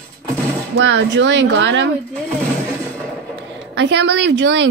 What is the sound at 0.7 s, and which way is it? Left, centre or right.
Speech, right.